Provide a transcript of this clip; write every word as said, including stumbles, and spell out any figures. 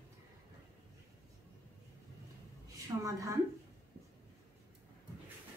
সমাধান।